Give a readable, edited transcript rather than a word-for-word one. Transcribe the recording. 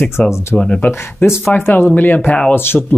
6200, but this 5000 milliampere hours should